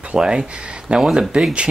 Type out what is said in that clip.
Play. Now, one of the big